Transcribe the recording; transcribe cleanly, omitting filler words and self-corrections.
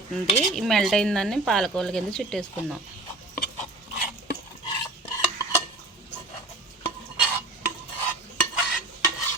ఈ మెల్ట్ అయిన దాన్ని పాలకూరల కింద చుట్టేసుకుందాం.